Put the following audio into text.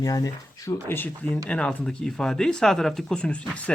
Yani şu eşitliğin en altındaki ifadeyi sağ taraftaki kosinüs x'e.